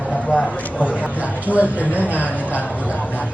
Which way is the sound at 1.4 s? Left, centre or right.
Right.